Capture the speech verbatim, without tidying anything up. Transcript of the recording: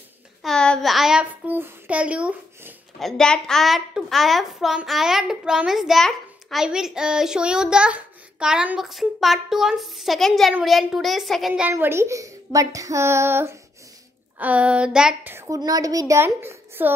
Uh, I have to tell you that I had to I have from I had promised that I will uh, show you the car unboxing part two on second January, and today is second January, but uh, uh, that could not be done. So.